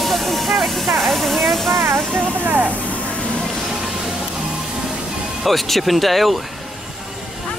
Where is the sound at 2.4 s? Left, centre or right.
Right.